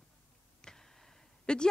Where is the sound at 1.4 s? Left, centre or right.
Left.